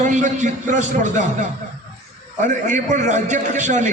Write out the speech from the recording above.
ચિત્ર સ્પર્ધા અને એ પણ રાજ્ય કક્ષાની.